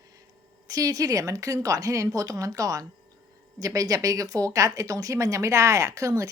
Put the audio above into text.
ที่เหรียญมันขึ้นก่อนให้เน้นโพสต์ตรงนั้นก่อน อย่าไปโฟกัสไอ้ตรงที่มันยังไม่ได้อะเครื่องมือ